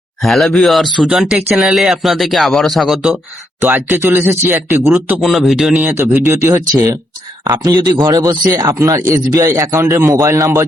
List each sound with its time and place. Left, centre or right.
0.2 s speech: centre
3.6 s speech: right
5.2 s speech: centre
5.9 s speech: right
7.4 s speech: right
10.1 s a man's voice: right